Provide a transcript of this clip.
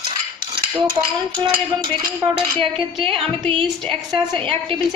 তো কর্নফ্লাওয়ার এবং baking powder দেওয়ার ক্ষেত্রে আমি তো ইস্ট এক টেবিল।